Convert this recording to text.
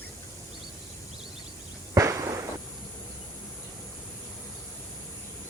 (no speech)